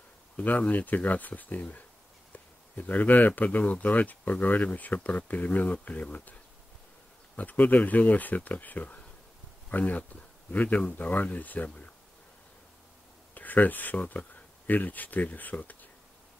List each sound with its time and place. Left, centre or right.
0.4 s speech: left
7.3 s speech: left
13.3 s speech: left